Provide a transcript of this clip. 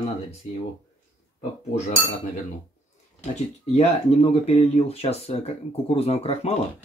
Понадобится, я его попозже обратно верну. Значит, я немного перелил сейчас кукурузного крахмала.